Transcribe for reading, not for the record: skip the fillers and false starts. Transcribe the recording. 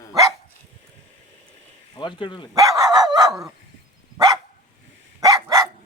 ಅವಾಜ್ ಕೇಳ್ರಿ.